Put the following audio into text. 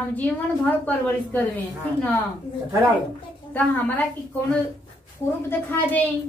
हम जीवन भर परवरिश करबे, ठीक ना? खड़ा हो। तो हमारा की कोनो प्रूफ दिखा दे।